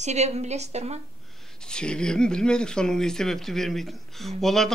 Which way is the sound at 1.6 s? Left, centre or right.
Centre.